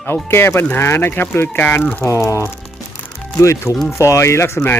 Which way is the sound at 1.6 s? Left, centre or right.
Left.